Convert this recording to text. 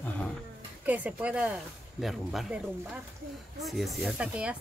que se pueda derrumbar. Derrumbar. Sí, es cierto. Hasta que ya.